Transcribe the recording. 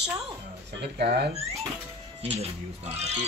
Sakit kan? Ini udah dibius mah, tapi.